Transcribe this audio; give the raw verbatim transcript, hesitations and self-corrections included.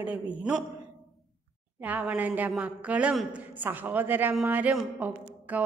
വീണു. രാവണന്റെ മക്കളും സഹോദരന്മാരും ഒക്കെ.